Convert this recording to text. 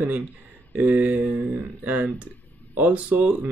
And also